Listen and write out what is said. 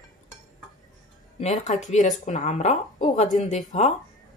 معلقه كبيرة تكون عامرة، وغادي نضيفها.